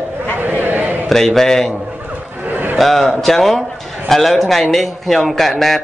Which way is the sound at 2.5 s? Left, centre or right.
Right.